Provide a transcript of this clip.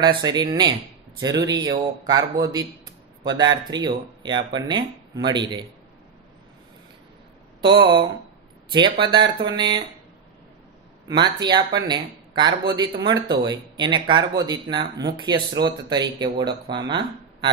શરીરને જરૂરી એવો કાર્બોદિત પદાર્થ રહ્યો એ આપણને મળી રહે. તો જે પદાર્થોને માંથી આપણને કાર્બોદિત મળતો હોય એને કાર્બોદિતના મુખ્ય સ્ત્રોત તરીકે ઓળખવામાં.